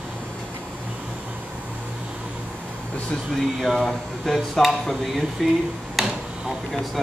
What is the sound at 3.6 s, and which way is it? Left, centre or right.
Speech, centre.